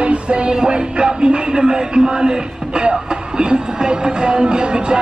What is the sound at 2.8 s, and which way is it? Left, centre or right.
Speech, right.